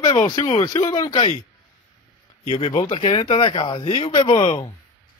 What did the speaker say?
Bebão, segura, segura pra não cair. E o Bebão tá querendo entrar na casa. E o Bebão?